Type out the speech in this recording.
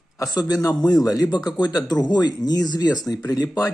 Особенно мыло, либо какой-то другой неизвестный прилипатель.